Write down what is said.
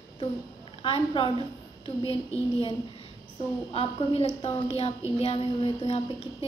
तो I am proud to be an Indian. So आपको भी लगता हो कि आप इंडिया में हुए तो यहाँ पे कितने।